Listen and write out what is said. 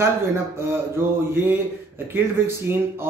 कल जो है ना जो ये किल्ड वैक्सीन।